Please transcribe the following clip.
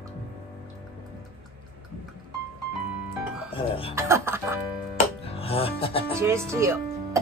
Cheers to you.